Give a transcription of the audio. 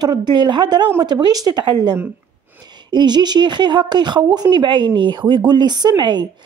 ترد لي الهضرة وما تبغيش تتعلم. يجي شيخي هكا يخوفني بعينيه ويقول لي سمعي.